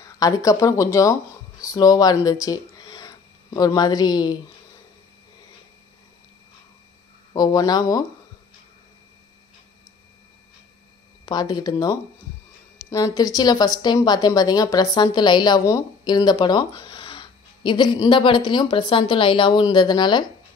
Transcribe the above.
அதுக்கப்புறம் கொஞ்சம் ஸ்லோவாக இருந்துச்சு, ஒரு மாதிரி ஒவ்வொன்றாவும் பார்த்துக்கிட்டு இருந்தோம். நான் திருச்சியில் ஃபஸ்ட் டைம் பார்த்தேன் பார்த்தீங்கன்னா பிரசாந்த் லைலாவும் இருந்த படம் இது. இந்த படத்துலேயும் பிரசாந்தும் லைலாவும் இருந்ததுனால.